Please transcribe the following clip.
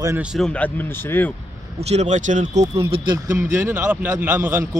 بغينا نشريو من عاد من نشريو، وشي الا بغيت أنا نكوبل ونبدل الدم ديالي نعرف نعاد مع من غنكوبل.